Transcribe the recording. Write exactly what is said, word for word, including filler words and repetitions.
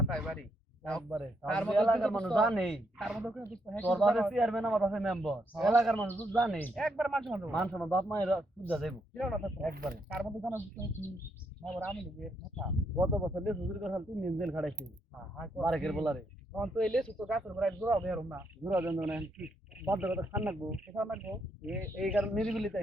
বাড়ি। একবারে তার মধ্যে এলাকার মানুষ জানে। তার মধ্যে কিন্তু দোস্ত, হ্যাঁ, তোর বাপে চেয়ারম্যান, আমার বাপে মেম্বার, এলাকার মানুষ তো জানে। একবার মাঝে মাঝে মান সম্মান বাপ মায়ের সুদ্ধা যাইব একবারে। তার মধ্যে জানো দোস্ত কি আবার আমি লীগের নেতা। গত বছর লেসু চুরি করে তিন দিন জেল খাটাইছে হ্যাঁ, বারেকের বলারে। তখন তো এই লেসু তো গাছের গোড়ায় জোড়াও বেরোম না। ঘুরা দেন না, কি বাধ্যকতা খান রাখবো। এটা লাগবো। এই কারণে নিরিবিলিতে।